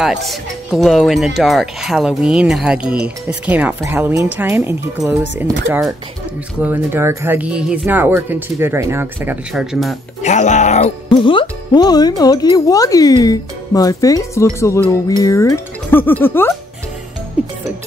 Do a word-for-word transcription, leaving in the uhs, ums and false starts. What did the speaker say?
Got glow-in-the-dark Halloween Huggy. This came out for Halloween time and he glows in the dark. There's glow-in-the-dark Huggy. He's not working too good right now because I got to charge him up. Hello! I'm Huggy Wuggy. My face looks a little weird. He's so